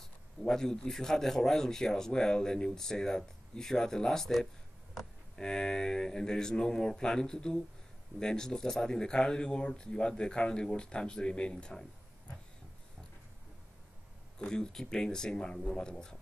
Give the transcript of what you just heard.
If you had the horizon here as well, then you would say that if you're at the last step and there is no more planning to do, then instead of just adding the current reward, you add the current reward times the remaining time. Because you would keep playing the same arm no matter what happens.